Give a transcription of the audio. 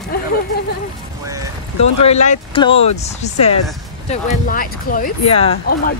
Don't wear light clothes, she said. Don't wear light clothes? Yeah. Oh my